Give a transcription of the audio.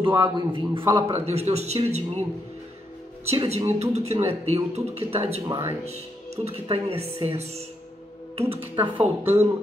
Mudou água em vinho. Fala para Deus: Deus, tira de mim tudo que não é teu, tudo que está demais, tudo que está em excesso, tudo que está faltando.